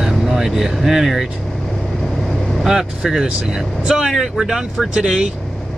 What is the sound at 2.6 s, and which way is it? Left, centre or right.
Speech, centre.